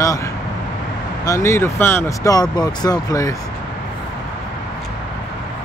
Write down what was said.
I need to find a Starbucks someplace.